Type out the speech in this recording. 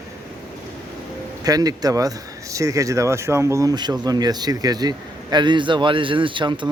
Pendik'te var, Sirkeci'de var. Şu an bulunmuş olduğum yer Sirkeci. Elinizde valiziniz, çantanız.